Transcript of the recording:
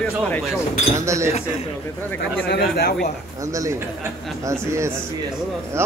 Show, pues. Ándale. Pero detrás de cámara de agua. Ándale. Así es. Así es.